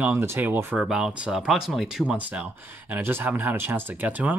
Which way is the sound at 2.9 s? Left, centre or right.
Right.